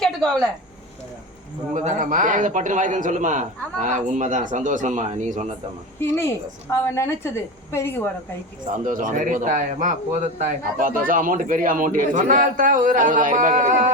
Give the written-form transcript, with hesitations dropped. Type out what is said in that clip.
கேட்டுக்கோ அவளை. உண்மைதானம்மா? கேக்குத பட்டுன்னு வாய்க்குன்னு சொல்லுமா. உண்மைதான், சந்தோஷம்மா நீ சொன்னதம்மா. இனி அவ நினைச்சது பெருகி வரும் கைக்கு. சந்தோஷம், அது சரி போதும். தாயம்மா, போதும் தாய். அப்பா தோசை அமௌண்ட் பெரிய அமௌண்ட். சொன்னால் தான் ஒரு 60,000 ரூபாய் கிடைக்கும்.